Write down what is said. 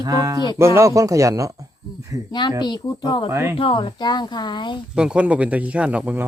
เบิ่งเราคนขยันเนาะ ยามปีขุดท่อบัดขุดท่อรับจ้างขาย เบิ่งคนบ่เป็นตาขี้คร้านดอกเบิ่งเรา